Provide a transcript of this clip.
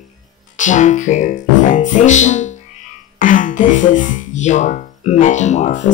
Tranquil Sensation, and this is your Metamorphosis.